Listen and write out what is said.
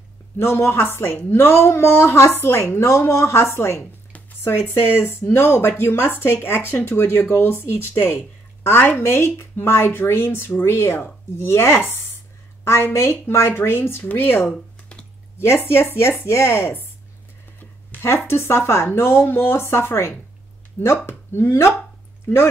No more hustling. No more hustling. No more hustling. So it says, no, but you must take action toward your goals each day. I make my dreams real. Yes. I make my dreams real. Yes, yes, yes, yes. Have to suffer. No more suffering. Nope. Nope. No,